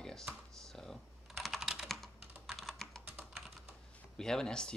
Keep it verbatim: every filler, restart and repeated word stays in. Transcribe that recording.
I guess. So we have an S T.